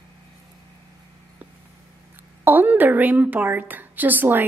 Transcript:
On the rim part, just like